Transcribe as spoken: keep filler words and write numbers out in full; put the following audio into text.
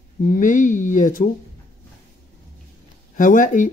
مية هوائي.